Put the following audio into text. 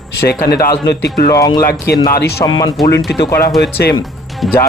সেখানে রাজনৈতিক রং লাগিয়ে নারী সম্মান ভুলুণ্ঠিত করা হয়েছে, যার